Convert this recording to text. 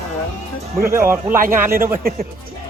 มึงไปออกกูรายงานเลยนะเว้ย